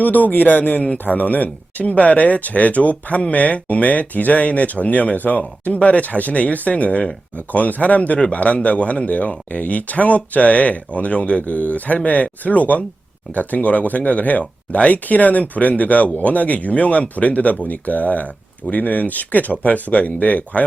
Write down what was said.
슈독이라는 단어는 신발의 제조, 판매, 구매, 디자인에 전념해서 신발에 자신의 일생을 건 사람들을 말한다고 하는데요. 이 창업자의 어느 정도의 그 삶의 슬로건 같은 거라고 생각을 해요. 나이키라는 브랜드가 워낙에 유명한 브랜드다 보니까 우리는 쉽게 접할 수가 있는데, 과연